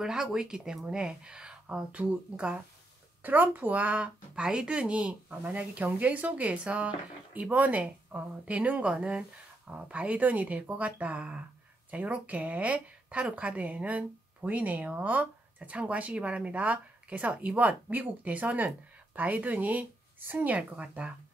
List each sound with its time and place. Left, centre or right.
0.0 s a woman's voice: centre